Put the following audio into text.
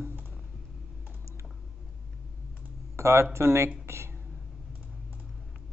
Cartoonic.